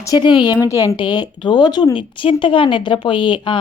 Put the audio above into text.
ఆశ్చర్యం ఏమిటి అంటే రోజు నిశ్చింతగా నిద్రపోయి ఆ